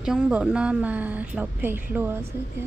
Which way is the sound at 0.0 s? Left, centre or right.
Centre.